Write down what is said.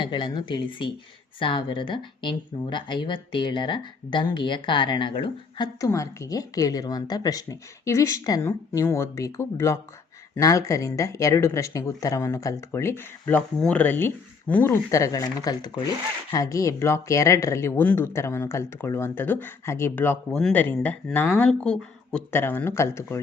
ಕಾರಣಗಳನ್ನು ತಿಳಿಸಿ. 1857ರ ದಂಗೆಯ ಕಾರಣಗಳು 10 ಮಾರ್ಕಿಗೆ ಕೇಳಿರುವಂಥ ಪ್ರಶ್ನೆ. ಇವಿಷ್ಟನ್ನು ನೀವು ಓದಬೇಕು. ಬ್ಲಾಕ್ 4ರಿಂದ 2 ಪ್ರಶ್ನೆಗೆ ಉತ್ತರವನ್ನು ಕಲಿತುಕೊಳ್ಳಿ. ಬ್ಲಾಕ್ 3ರಲ್ಲಿ 3 ಉತ್ತರಗಳನ್ನು ಕಲಿತುಕೊಳ್ಳಿ. ಹಾಗೆಯೇ ಬ್ಲಾಕ್ 2ರಲ್ಲಿ 1 ಉತ್ತರವನ್ನು ಕಲಿತುಕೊಳ್ಳುವಂಥದ್ದು. ಹಾಗೆ ಬ್ಲಾಕ್ 1ರಿಂದ 4 ಉತ್ತರವನ್ನು ಕಲಿತುಕೊಳ್ಳಿ.